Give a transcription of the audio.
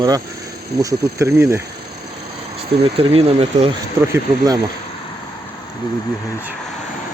Тому що тут терміни. З тими термінами то трохи проблема. Люди бігають.